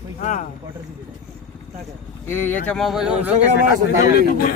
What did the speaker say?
याच्या मोबाईलवर.